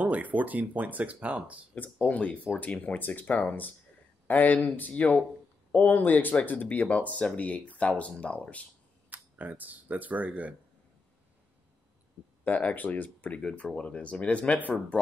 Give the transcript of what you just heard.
Only 14.6 pounds. It's only 14.6 pounds. And you're only expected to be about $78,000. That's very good. That actually is pretty good for what it is. I mean, it's meant for